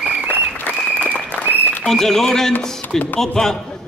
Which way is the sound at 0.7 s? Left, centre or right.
Left.